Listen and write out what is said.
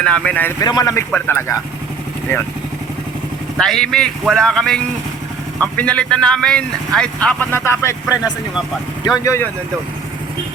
Namin ay, pero malamig pa talaga. Ayun. Tahimik, wala kaming, ang pinalitan namin ay apat na tapet. Pre, nasan yung apat? Yun, nandun.